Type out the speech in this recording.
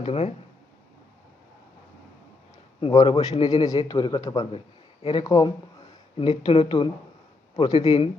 মাধ্যমে ঘরে বসে নিজে নিজে তৈরি করতে পারবেন। এরকম নিত্য নতুন প্রতিদিন।